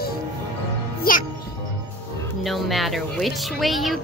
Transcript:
Yeah. No matter which way you